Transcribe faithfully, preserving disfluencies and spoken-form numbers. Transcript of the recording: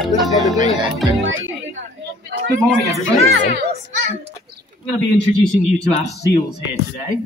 Good morning, everybody. I'm going to be introducing you to our seals here today.